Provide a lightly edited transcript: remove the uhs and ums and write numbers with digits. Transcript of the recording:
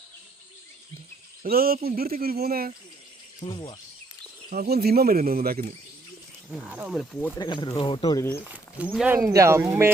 അതോ ദൂരത്തേക്ക് ഒരു പോന്നേ. ആ സിംഹം വരുന്നു ബാക്കിൽ നിന്ന്. പോത്തിനെ കണ്ടിട്ട് ഓട്ടോ ഓടി. എന്റെ അമ്മേ.